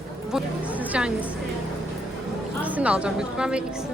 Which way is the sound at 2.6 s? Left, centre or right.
Centre.